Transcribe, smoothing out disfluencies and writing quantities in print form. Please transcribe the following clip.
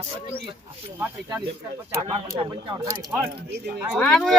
25, 30, 35, 40, 45, 50, 52, 50, 55, 60.